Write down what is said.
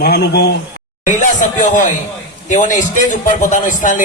મહાનુભાવો, મહિલા સભ્યો હોય તેઓને સ્ટેજ ઉપર પોતાનું સ્થાન.